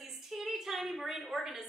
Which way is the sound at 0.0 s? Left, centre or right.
Centre.